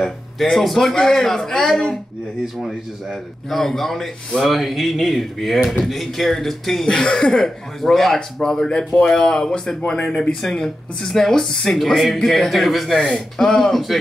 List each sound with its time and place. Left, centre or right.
0.0 s a man's voice: centre
11.7 s a man's voice: centre